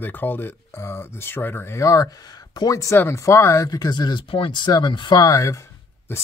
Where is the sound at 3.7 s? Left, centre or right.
Left.